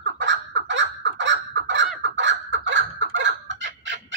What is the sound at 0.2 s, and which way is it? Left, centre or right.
Fowl, right.